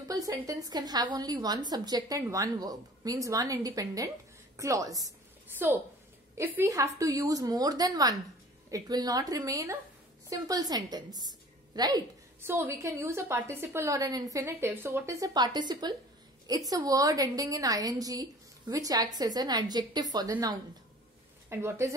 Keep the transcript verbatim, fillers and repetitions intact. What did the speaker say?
Simple sentence can have only one subject and one verb, means one independent clause. So, if we have to use more than one, it will not remain a simple sentence, right? So, we can use a participle or an infinitive. So, what is a participle? It's a word ending in ing which acts as an adjective for the noun. And what is